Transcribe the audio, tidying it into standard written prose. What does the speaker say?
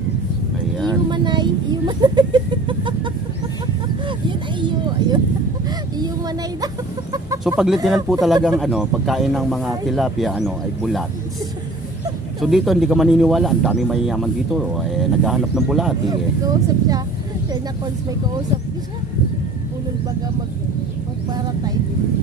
Ayan. Iyo manay, iyo manay. Yun ay iyo, ayun. Iyo manay na. So pag literal po talagang ano, pagkain ng mga tilapia ano ay bulatis. So dito hindi ka maniniwala, ang daming mayayaman dito, eh, naghahanap ng bulati eh. May kausap siya. Siya na calls, may kausap siya. Ulol baga magparatay.